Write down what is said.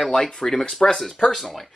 I like Freedom Expresses, personally.